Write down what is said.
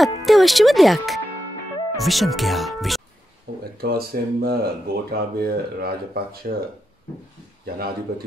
අත්‍යවශ්‍යම දෙයක්. Vision Care. ඔව්, ඇත්ත වශයෙන්ම ගෝඨාභය රාජපක්ෂ ජනාධිපති.